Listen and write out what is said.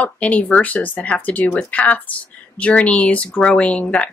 Any verses that have to do with paths, journeys, growing, that